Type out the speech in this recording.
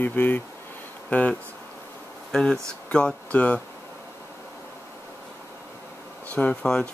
TV, and it's got the certified.